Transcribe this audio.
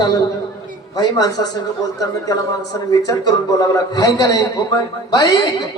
चालेल. बाई माणसासंग बोलताना त्याला माणसाने विचार करून बोलावं लागतं. आहे का नाही? हो मग. बाई.